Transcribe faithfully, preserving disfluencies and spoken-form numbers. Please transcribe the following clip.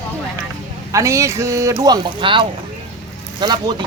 อันนี้คือด้วงบักพร้าว สำหรับผู้ที่